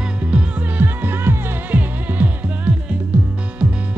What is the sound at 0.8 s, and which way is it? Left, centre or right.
Music, right.